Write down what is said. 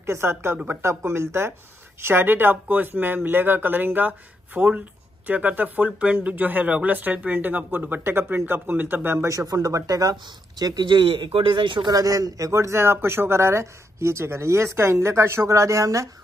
के साथ का दुपट्टा आपको मिलता है। शेडेड आपको इसमें मिलेगा कलरिंग का। फुल चेक करते हैं, फुल प्रिंट जो है regular style printing आपको दुपट्टे का प्रिंट का आपको मिलता है, बैम्बा शिफॉन दुपट्टे का। चेक कीजिए, ये एक और डिजाइन शो करा दिया, एक और डिजाइन आपको शो करा रहे हैं। ये चेक करें, ये इसका इनले का शो करा दिया हमने।